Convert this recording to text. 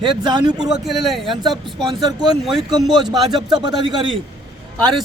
हे जाणीवपूर्वक केलेलं आहे. यांचा स्पॉन्सर कोण? मोहित कंबोज, भाजपचा पदाधिकारी. RS.